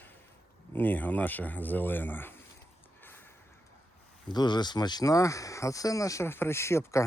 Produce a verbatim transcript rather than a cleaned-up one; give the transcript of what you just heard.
Ні, вона ще зелена. Дуже смачна. А це наша прищепка.